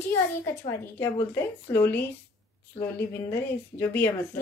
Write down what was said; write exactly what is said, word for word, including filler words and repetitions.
जी और ये कछुआ जी। क्या बोलते हैं, slowly slowly win the race, जो भी है मतलब।